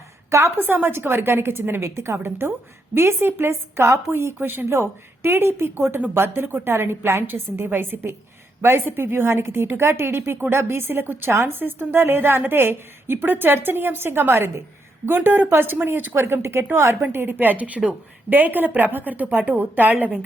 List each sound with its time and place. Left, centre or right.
0.3 s a woman's voice: right
0.5 s a woman's voice: right